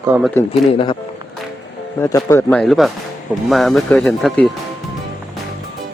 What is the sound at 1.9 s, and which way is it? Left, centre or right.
Speech, centre.